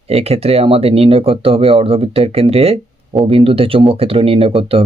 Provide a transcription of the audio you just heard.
এক্ষেত্রে আমাদের নির্ণয় করতে হবে অর্ধবৃত্তের কেন্দ্রে ও বিন্দুতে চৌম্বক ক্ষেত্র নির্ণয় করতে হবে।